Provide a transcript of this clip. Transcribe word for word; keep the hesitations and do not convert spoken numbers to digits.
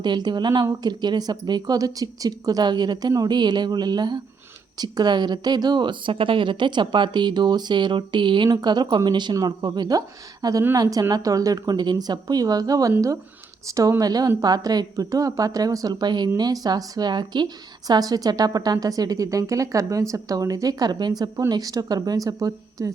ಹೇಳ್ತೀವಲ್ಲ ನಾವು, ಕಿರ್ಕಿರೆ ಸೊಪ್ಪು ಬೇಕು. ಅದು ಚಿಕ್ಕ ಚಿಕ್ಕದಾಗಿರುತ್ತೆ ನೋಡಿ, ಎಲೆಗಳೆಲ್ಲ ಚಿಕ್ಕದಾಗಿರುತ್ತೆ. ಇದು ಸಖತ್ತಾಗಿರುತ್ತೆ. ಚಪಾತಿ, ದೋಸೆ, ರೊಟ್ಟಿ ಏನಕ್ಕಾದರೂ ಕಾಂಬಿನೇಷನ್ ಮಾಡ್ಕೋಬೋದು. ಅದನ್ನು ನಾನು ಚೆನ್ನಾಗಿ ತೊಳೆದು ಇಟ್ಕೊಂಡಿದ್ದೀನಿ ಸೊಪ್ಪು. ಇವಾಗ ಒಂದು ಸ್ಟವ್ ಮೇಲೆ ಒಂದು ಪಾತ್ರೆ ಇಟ್ಬಿಟ್ಟು ಆ ಪಾತ್ರೆಗೆ ಸ್ವಲ್ಪ ಎಣ್ಣೆ, ಸಾಸಿವೆ ಹಾಕಿ, ಸಾಸಿವೆ ಚಟಾಪಟ ಅಂತ ಸಿಡಿತಿದ್ದಂಗೆಲ್ಲ ಕರ್ಬೇವಿನ ಸೊಪ್ಪು ತೊಗೊಂಡಿದ್ವಿ. ಕರ್ಬೇವಿನ ಸೊಪ್ಪು ನೆಕ್ಸ್ಟು ಕರ್ಬೇವಿನ ಸೊಪ್ಪು.